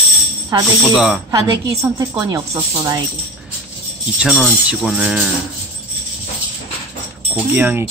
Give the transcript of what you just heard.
다대기 선택권이 없었어, 나에게. 2,000원 치고는 고기양이.